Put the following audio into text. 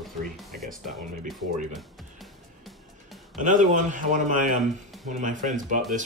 Three, I guess that one, maybe four even. Another one, one of my friends bought this.